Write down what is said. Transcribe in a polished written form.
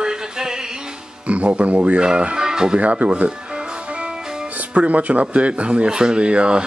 I'm hoping we'll be happy with it. It's pretty much an update on the Affiniti